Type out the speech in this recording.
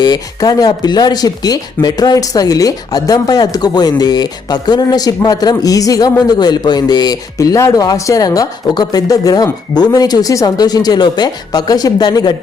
కానీ ఆ పిల్లాడి షిప్ కి మెట్రాయిడ్స్ తగిలి అద్దంపై అతుకుపోయింది. పక్కనున్న షిప్ మాత్రం ఈజీగా ముందుకు వెళ్ళిపోయింది. పిల్లాడు ఆశ్చర్యంగా ఒక పెద్ద గ్రహం భూమిని చూసి సంతోషించే లోపే పక్క షిప్ దాన్ని